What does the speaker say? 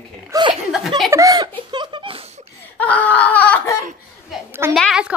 And that is called.